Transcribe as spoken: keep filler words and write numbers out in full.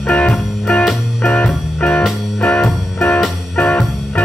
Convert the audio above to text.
(no speech)